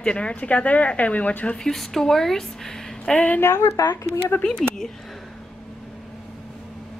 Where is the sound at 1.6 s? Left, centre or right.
Centre.